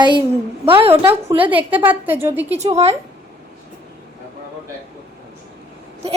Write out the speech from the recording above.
এই ভাই, ওটাও খুলে দেখতে পারতে যদি কিছু হয়। তারপর আবার ব্যাক করতে হবে। তো।